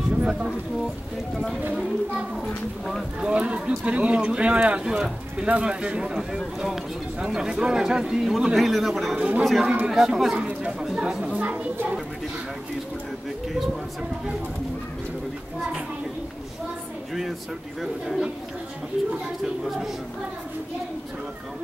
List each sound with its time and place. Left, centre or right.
0.2 s a sound: centre
1.3 s speech: centre
3.2 s speech: centre
9.1 s speech: right
9.4 s speech: centre
18.0 s speech: centre